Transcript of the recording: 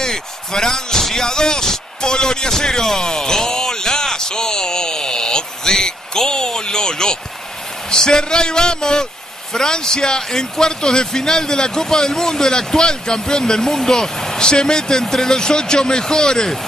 Francia 2, Polonia 0. Golazo de Cololo. Cerrá y vamos. Francia en cuartos de final de la Copa del Mundo, el actual campeón del mundo se mete entre los 8 mejores.